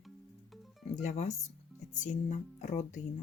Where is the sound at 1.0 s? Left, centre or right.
Left.